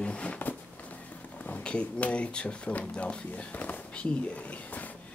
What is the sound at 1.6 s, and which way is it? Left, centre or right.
Speech, left.